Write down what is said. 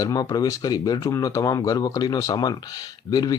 ઘરમાં પ્રવેશ કરી બેડરૂમનો તમામ ઘરવખરીનો સામાન બેરવી.